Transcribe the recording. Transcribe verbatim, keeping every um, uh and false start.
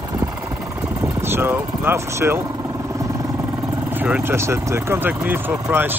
So now for sale. If you're interested, uh, contact me for price.